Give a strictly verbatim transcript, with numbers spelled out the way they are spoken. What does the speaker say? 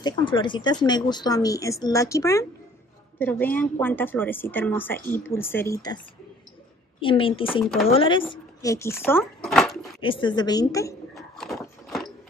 Este con florecitas me gustó a mí. Es Lucky Brand. Pero vean cuánta florecita hermosa y pulseritas. En veinticinco dólares. X O. Este es de veinte.